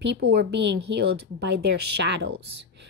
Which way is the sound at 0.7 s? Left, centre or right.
Right.